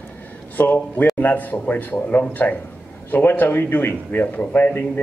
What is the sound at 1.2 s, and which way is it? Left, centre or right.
Speech, left.